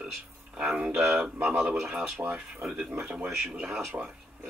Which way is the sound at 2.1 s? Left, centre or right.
Right.